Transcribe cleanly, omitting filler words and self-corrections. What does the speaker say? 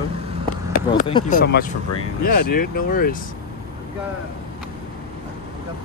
Bro, thank you so much for bringing this. Yeah, dude, no worries.